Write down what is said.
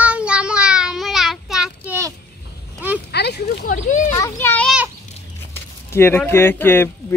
আরে শুরু করবি? কে রে, কে কে?